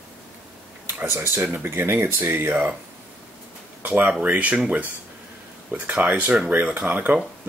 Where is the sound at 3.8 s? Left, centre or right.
Right.